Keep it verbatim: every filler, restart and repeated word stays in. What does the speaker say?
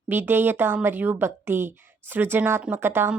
విధేయత మరియు భక్తి, సృజనాత్మకత.